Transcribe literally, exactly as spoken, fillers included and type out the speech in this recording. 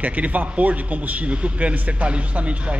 Que é aquele vapor de combustível que o canister está ali justamente para